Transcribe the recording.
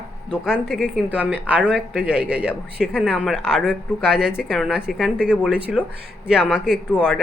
দোকান থেকে কিন্তু আমি আরও একটা জায়গায় যাব, সেখানে আমার আরও একটু কাজ আছে, কেননা সেখান থেকে বলেছিল যে আমাকে একটু অর্ডার।